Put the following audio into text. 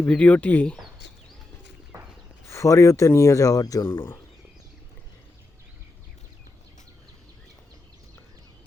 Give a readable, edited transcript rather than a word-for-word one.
ভিডিওটি ফরিয়তে নিয়ে যাওয়ার জন্য।